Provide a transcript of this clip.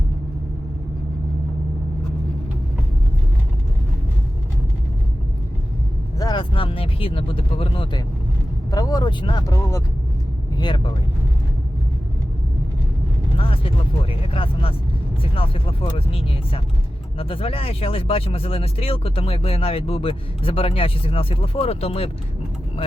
Зараз нам необхідно буде повернути праворуч на провулок Гербовий. На світлофорі. Якраз у нас сигнал світлофору змінюється на дозволяючий, але ж бачимо зелену стрілку, тому якби навіть був би забороняючий сигнал світлофору, то ми б